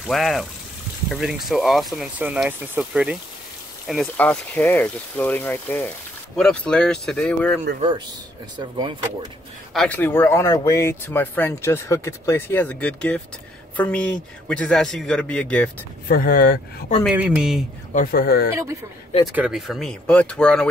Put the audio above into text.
Wow. Everything's so awesome and so nice and so pretty. And this Ask hair just floating right there. What up, Slayers? Today we're in reverse instead of going forward. Actually, we're on our way to my friend Just Hookit's place. He has a good gift for me, which is actually going to be a gift for her, or maybe me, or for her. It'll be for me. It's going to be for me. But we're on our way.